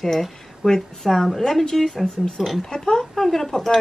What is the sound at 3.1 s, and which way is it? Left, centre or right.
Speech, centre.